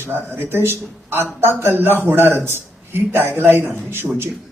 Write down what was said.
रितेश, "आत्ता कल्ला होणारच" ही टॅगलाईन आहे शोची.